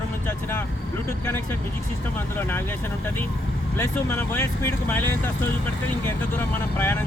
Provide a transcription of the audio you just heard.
నుంచి వచ్చిన Bluetooth connection, music system, అందులో నావిగేషన్ ఉంటుంది. ప్లస్ మనం పోయే స్పీడ్కు మైలేజ్ ఎంత వస్తుందో చూపెడితే, ఇంకెంత దూరం మనం ప్రయాణం.